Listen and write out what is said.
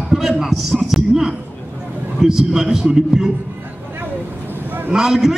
Après l'assassinat de Sylvanus Olympio, malgré